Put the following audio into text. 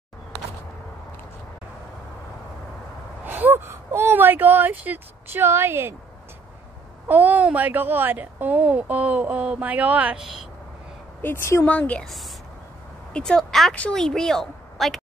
Oh my gosh, it's giant. Oh my god. Oh, oh, oh my gosh. It's humongous. It's actually real. Like,